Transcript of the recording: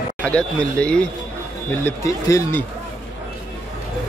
حاجات من اللي إيه، من اللي بتقتلني.